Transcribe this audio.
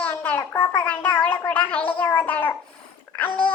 ಎಂದಳು. ಕೋಪಗೊಂಡು ಅವಳು ಕೂಡ ಹಳ್ಳಿಗೆ ಹೋದಳು. ಅಲ್ಲಿ.